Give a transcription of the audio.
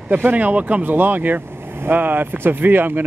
Depending on what comes along here, if it's a V, I'm going